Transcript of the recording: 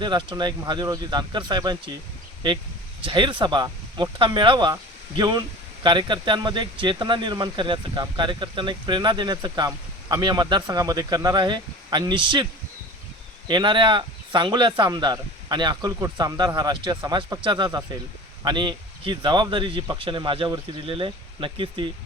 राष्ट्रनायक महादेवरावजी जानकर साहेबांची एक जाहीर सभा, मोठा मेळावा घेऊन कार्यकर्त्यांमध्ये एक चेतना निर्माण करण्याचं काम, कार्यकर्त्यांना एक प्रेरणा देण्याचं काम आम्ही या मतदारसंघामध्ये करणार आहे. आणि निश्चित येणाऱ्या सांगोल्याचा आमदार आणि अक्कलकोटचा आमदार हा राष्ट्रीय समाज पक्षाचाच असेल आणि ही जबाबदारी जी पक्षाने माझ्यावरती दिलेली आहे, नक्कीच ती.